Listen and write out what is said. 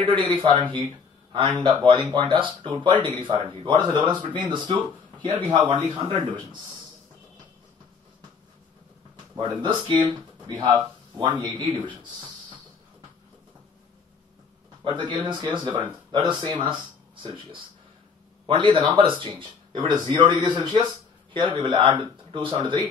Degree Fahrenheit and boiling point as 212 degree Fahrenheit. What is the difference between these two? Here we have only 100 divisions. But in this scale, we have 180 divisions. But the Kelvin scale is different. That is same as Celsius. Only the number is changed. If it is 0 degree Celsius, here we will add 273.